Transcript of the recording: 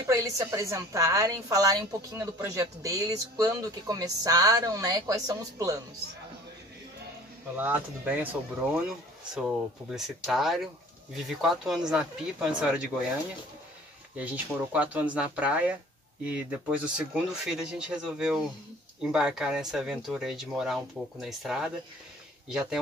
Para eles se apresentarem, falarem um pouquinho do projeto deles, quando que começaram, né? Quais são os planos. Olá, tudo bem? Eu sou o Bruno, sou publicitário, vivi 4 anos na Pipa, antes eu era de Goiânia, e a gente morou 4 anos na praia e depois do segundo filho a gente resolveu embarcar nessa aventura aí de morar um pouco na estrada e já tem